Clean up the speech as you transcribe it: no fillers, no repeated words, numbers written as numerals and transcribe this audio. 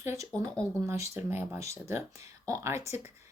Süreç onu olgunlaştırmaya başladı. O artık